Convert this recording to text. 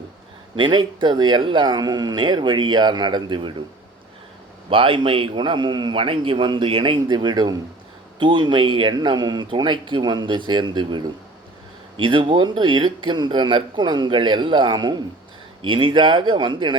நினைத்தது எல்லாமும் நேர் வழியால் நடந்துவிடும். வாய்மை குணமும் வணங்கி வந்து இணைந்துவிடும். தூய்மை எண்ணமும் துணைக்கு வந்து சேர்ந்துவிடும். இதுபோன்று இருக்கின்ற நற்குணங்கள் எல்லாமும் இனிதாக.